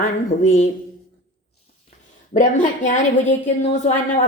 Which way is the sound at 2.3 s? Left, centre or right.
Left.